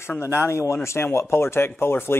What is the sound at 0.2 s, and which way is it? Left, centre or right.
Speech, left.